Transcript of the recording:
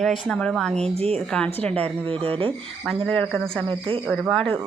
പ്രാവശ്യം നമ്മൾ മാങ്ങയിഞ്ചി കാണിച്ചിട്ടുണ്ടായിരുന്നു വീഡിയോയിൽ. മഞ്ഞൾ കിളക്കുന്ന സമയത്ത് ഒരുപാട്.